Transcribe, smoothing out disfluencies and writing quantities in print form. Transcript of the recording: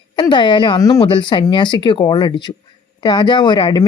എന്തായാലും അന്നു മുതൽ സന്യാസിക്ക് കോളടിച്ചു. രാജാവ് ഒരടിമ.